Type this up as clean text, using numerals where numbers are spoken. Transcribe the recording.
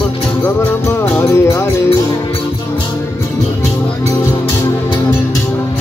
Rama Rama, Hare Hare.